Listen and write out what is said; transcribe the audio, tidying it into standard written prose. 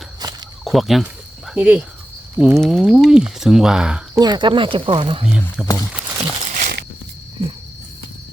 ควักยัง นี่ดิ อุ้ยถึงว่า ย่างกลับมาจะพอเนาะ แม่นครับผม